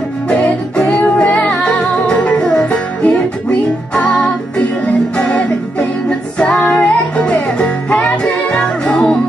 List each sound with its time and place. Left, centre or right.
0.3 s music: centre